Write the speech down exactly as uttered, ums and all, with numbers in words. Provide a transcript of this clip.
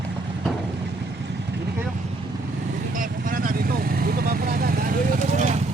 Hindi kayo. Dito tayo pumarada dito. Dito ba parada? Daan.